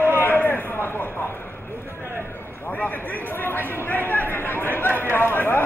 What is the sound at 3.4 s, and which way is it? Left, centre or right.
Speech, left.